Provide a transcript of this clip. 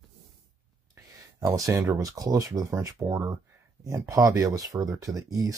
Alessandria was closer to the French border, and Pavia was further to the east.